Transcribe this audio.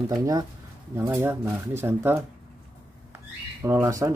Senternya nyala ya. Nah, ini senter. Kalau laser.